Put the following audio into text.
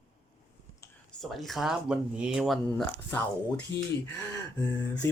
สวัสดีครับ วันนี้วันเสาร์ที่